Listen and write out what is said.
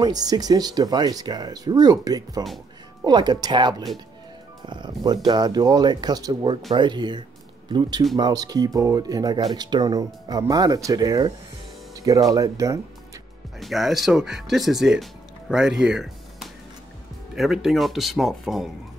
0.6 inch device, guys. Real big phone, more like a tablet. But I do all that custom work right here. Bluetooth, mouse, keyboard, and I got external monitor there to get all that done. All right, guys, so this is it right here. Everything off the smartphone.